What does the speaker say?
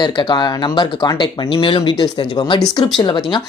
இருக்க நம்பருக்கு கான்டாக்ட் பண்ணி மேலும் டீட்டெயில்ஸ் தெரிஞ்சுக்கோங்க. டிஸ்கிரிப்ஷனில் பார்த்தீங்கன்னா.